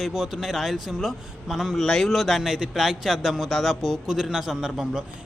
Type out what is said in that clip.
అయిపోతున్నాయి రాయలసీమలో. మనం లైవ్లో దాన్ని అయితే ట్రాక్ చేద్దాము దాదాపు కుదిరిన సందర్భంలో.